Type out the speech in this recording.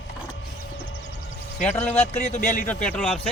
પેટ્રોલની વાત કરીએ તો 2 લીટર પેટ્રોલ આપશે.